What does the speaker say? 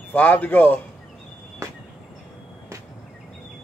5 to go.